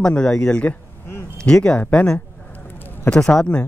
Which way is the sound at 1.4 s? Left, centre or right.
Centre.